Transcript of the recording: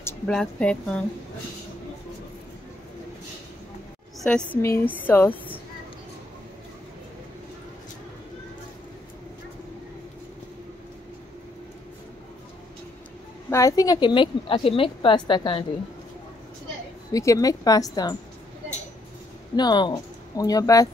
Black pepper. Sesame sauce. But I think I can make pasta, can't I? Today? We can make pasta. Today? No, on your birthday.